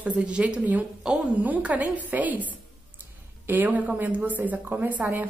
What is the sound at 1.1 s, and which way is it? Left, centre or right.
Speech, centre.